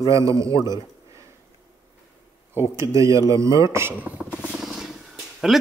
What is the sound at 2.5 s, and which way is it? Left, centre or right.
A man's voice, right.